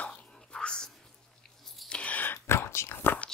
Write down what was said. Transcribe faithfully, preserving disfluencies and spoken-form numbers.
Limpos. Prontinho, prontinho.